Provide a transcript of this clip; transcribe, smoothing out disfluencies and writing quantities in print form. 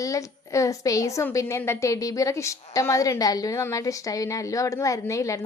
നല്ല സ്പേസും പിന്നെ എന്താ ടെഡി ബിയറൊക്കെ ഇഷ്ടംമാതിരി ഉണ്ട്. അല്ലുവിന് നന്നായിട്ട് ഇഷ്ടമായി. പിന്നെ അല്ലു അവിടെ നിന്ന് വരുന്നേ ഇല്ലായിരുന്നു.